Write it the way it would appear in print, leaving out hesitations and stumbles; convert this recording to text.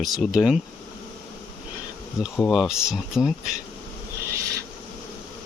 Ось один. Заховався, так.